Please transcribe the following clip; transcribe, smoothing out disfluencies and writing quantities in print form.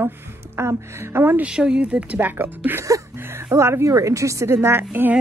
I wanted to show you the tobacco. A lot of you are interested in that, and